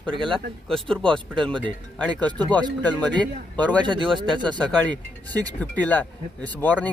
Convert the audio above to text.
गेला कस्तुरबा हॉस्पिटलमध्ये आणि कस्तुरबा हॉस्पिटलमध्ये परवाच्या दिवस त्याचा सकाळी 6:50ला मॉर्निंग.